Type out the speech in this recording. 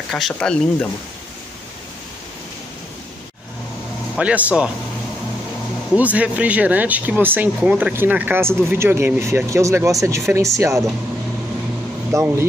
A caixa tá linda, mano. Olha só. Os refrigerantes que você encontra aqui na casa do videogame, fi. Aqui os negócios é diferenciado, ó. Dá um